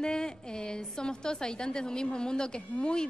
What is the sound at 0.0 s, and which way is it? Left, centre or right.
A woman's voice, left.